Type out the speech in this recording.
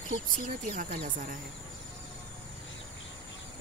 खूबसूरत यहाँ का नज़ारा है।